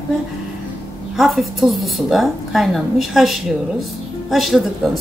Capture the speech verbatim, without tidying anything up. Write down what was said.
Ve hafif tuzlu suda kaynanmış haşlıyoruz. Haşladıktan